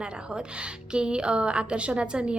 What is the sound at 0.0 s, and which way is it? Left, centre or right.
A woman's voice, right.